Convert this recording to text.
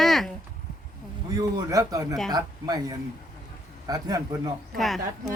ผู้อยู่แล้วตอนนั้น จ้ะ ตัดไม้อันตัดเงื่อนเพิ่นเนาะ ค่ะ ตัด